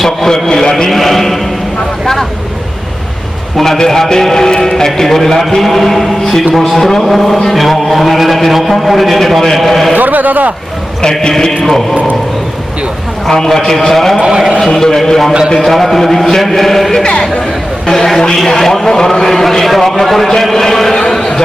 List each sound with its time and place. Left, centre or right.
0.0 s a sound: centre
0.4 s a man's voice: centre
0.9 s a man's voice: centre
3.6 s a man's voice: centre
9.9 s a man's voice: right
11.2 s a man's voice: centre
13.3 s a man's voice: centre
14.2 s a man's voice: centre
14.6 s a man's voice: centre
17.0 s a man's voice: centre
21.1 s a sound: centre